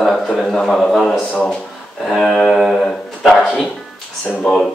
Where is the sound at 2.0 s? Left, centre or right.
Centre.